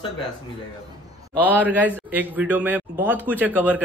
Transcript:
सा गैस मिलेगा। और गाइज एक वीडियो में बहुत कुछ है कवर।